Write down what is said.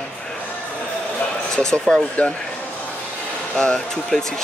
So far we've done 2 plates each.